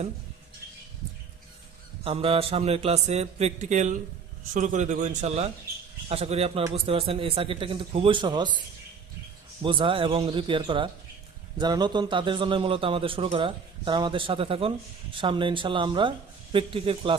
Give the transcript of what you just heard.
আমরা সামনের ক্লাসে প্র্যাকটিক্যাল শুরু করে দেবো ইনশাল্লাহ। আশা করি আপনারা বুঝতে পারছেন, এই সার্কিটটা কিন্তু খুবই সহজ বোঝা এবং রিপেয়ার করা। যারা নতুন তাদের জন্য মূলত আমাদের শুরু করা, তারা আমাদের সাথে থাকুন। সামনে ইনশাল্লাহ আমরা প্র্যাকটিক্যাল ক্লাস।